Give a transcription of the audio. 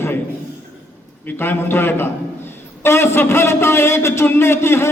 है. मी काय म्हणतोय का? असफलता एक चुनौती है.